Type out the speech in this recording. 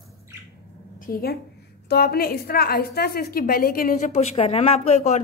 ठीक है। तो आपने इस तरह आहिस्ता से इसकी बेली के नीचे पुश करना है। मैं आपको एक और।